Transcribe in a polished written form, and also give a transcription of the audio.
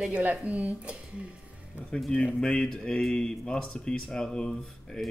Then you were like, I think you made a masterpiece out of a